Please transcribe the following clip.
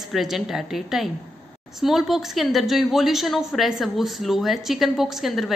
Present at a time. Small pox के अंदर जो evolution of rash है वो स्लो है, चिकन पॉक्स के अंदर।